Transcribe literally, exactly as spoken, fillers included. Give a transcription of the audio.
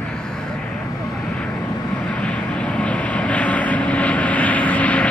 (no speech)